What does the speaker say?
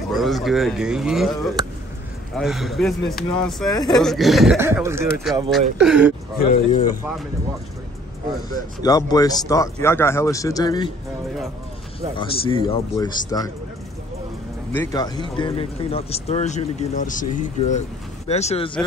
Bro, what's good, gangy? All right, for business, you know what I'm saying? What's good? What's good with y'all, boy? Yeah. 5-minute walk straight. Y'all boys stock. Y'all got hella shit, JB? Hell yeah. I see y'all boys stock. Nick got, he damn near cleaned out the storage unit, getting all the shit he grabbed. That shit was good.